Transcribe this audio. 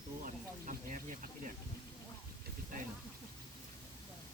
ตัวอันทำแพ้เพียครับที่เดือด ไปใต้เนาะ